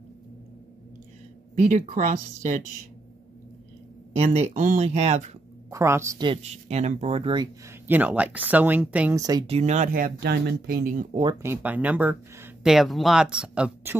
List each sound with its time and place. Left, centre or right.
1.5 s speech: right
4.2 s speech: right
5.7 s speech: centre
9.6 s speech: right
11.4 s speech: centre